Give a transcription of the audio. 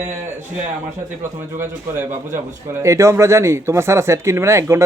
সে আমার সাথে প্রথমে যোগাযোগ করে বা বোঝাবুঝ করে। এটাও আমরা জানি, তোমার সারা সেট কিনবে না, 1 ঘন্টা।